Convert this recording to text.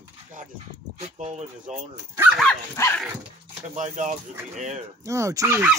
God, this pit bull and his owner. And my dog's in the air. Oh, jeez.